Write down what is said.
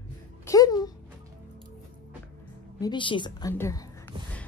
Kitten. Maybe she's under.